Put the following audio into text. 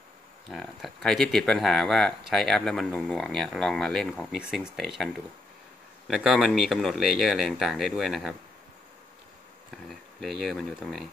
ใครที่ติดปัญหาว่าใช้แอปแล้วมันหน่วงๆเนี่ยลองมาเล่นของ Mixing Station ดู แล้วก็มันมีกำหนด layer อะไรต่างๆได้ด้วยนะครับ layer มันอยู่ตรงไหน